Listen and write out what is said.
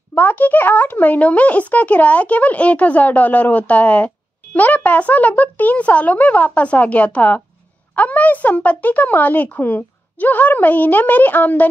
बाकी के 8 महीनों में इसका किराया केवल $1000 होता है। मेरा पैसा लगभग 3 सालों में वापस आ गया था। अब मैं इस संपत्ति का मालिक हूँ जो हर महीने मेरी आमदनी।